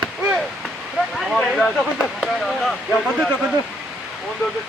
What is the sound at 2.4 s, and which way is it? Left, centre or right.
Speech, centre.